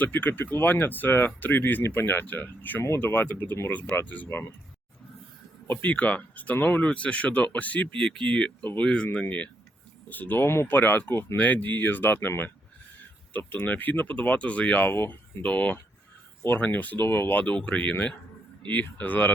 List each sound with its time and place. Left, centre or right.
0.0 s speech: left
5.6 s speech: left
10.1 s speech: left
11.3 s speech: centre
13.3 s speech: left
14.8 s speech: left
17.5 s speech: centre